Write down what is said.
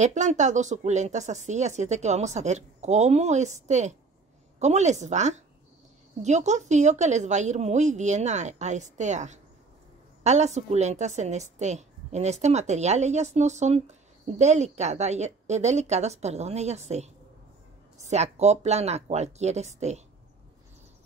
He plantado suculentas así, así es de que vamos a ver cómo les va. Yo confío que les va a ir muy bien a las suculentas en este material. Ellas no son delicadas, perdón, ellas se acoplan a cualquier.